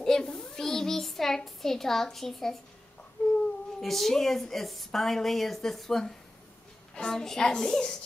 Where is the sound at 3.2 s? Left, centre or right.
Left.